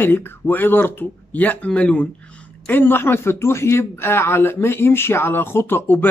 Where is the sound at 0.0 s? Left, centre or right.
Left.